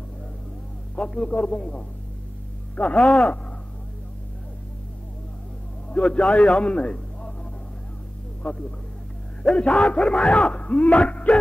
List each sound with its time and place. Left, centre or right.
0.9 s speech: centre
5.9 s a man's voice: left
8.4 s speech: left